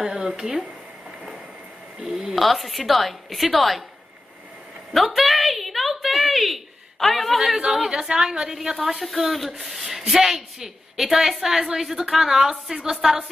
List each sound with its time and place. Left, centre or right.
0.0 s speech: right
2.3 s a woman's voice: centre
4.9 s a sound: centre
7.7 s speech: centre